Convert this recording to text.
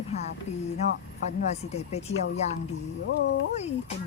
15 ปีเนาะฝันว่าสิได้ไปเที่ยวอย่างดี โอ้ยคุณ